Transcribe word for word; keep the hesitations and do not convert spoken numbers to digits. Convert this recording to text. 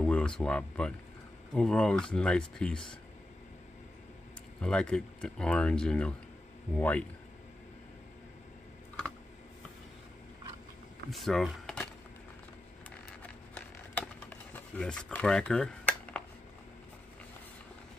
Wheel swap, but overall it's a nice piece. I like it, the orange and the white. So let's crack her.